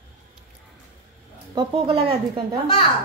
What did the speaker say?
पप्पो के लगा दी कनिटा।